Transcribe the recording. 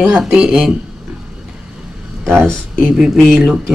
Hatiin. Tapos, ibibilog.